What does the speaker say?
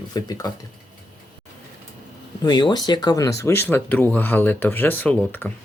Випікати. Ну і ось яка в нас вийшла друга галета, вже солодка.